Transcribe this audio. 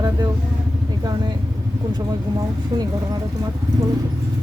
দেও, এই কারণে কোন সময় ঘুমাও? শুনি ঘটনাটা তোমার, বলো তো।